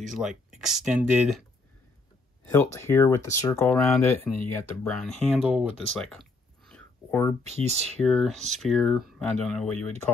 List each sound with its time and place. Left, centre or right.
0.1 s speech: centre
2.5 s speech: centre
7.4 s speech: centre
8.0 s speech: centre